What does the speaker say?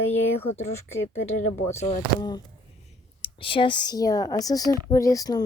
Я його трошки переработала, тому зараз я. А це сюрприз.